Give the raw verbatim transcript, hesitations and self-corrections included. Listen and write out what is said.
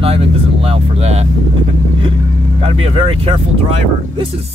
Driving doesn't allow for that. Gotta be a very careful driver. This is